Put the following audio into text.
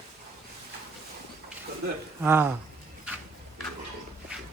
हाँ.